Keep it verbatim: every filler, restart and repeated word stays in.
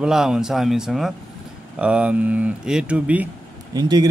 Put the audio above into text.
हुन्छ हामीसँग A to be integrate.